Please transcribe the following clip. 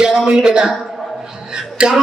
কেন মিলবে না? কারণ।